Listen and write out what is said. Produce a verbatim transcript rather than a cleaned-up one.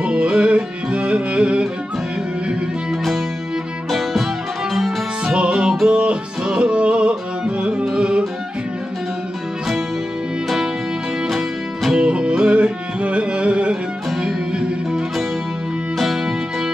Eyledi. Sabahtan öküzü o eyledi.